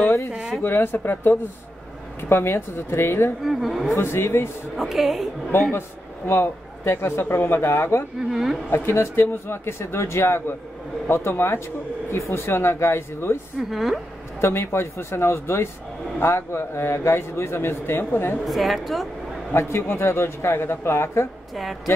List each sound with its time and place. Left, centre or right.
0.3 s speech: centre
0.6 s speech: left
3.4 s a woman's voice: centre
3.9 s speech: left
4.7 s a woman's voice: centre
5.7 s speech: left
8.2 s a woman's voice: centre
8.6 s speech: left
13.6 s a woman's voice: centre
14.4 s speech: left
18.4 s a woman's voice: centre
19.5 s speech: left